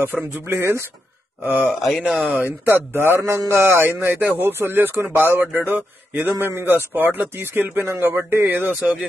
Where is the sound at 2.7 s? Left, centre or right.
Right.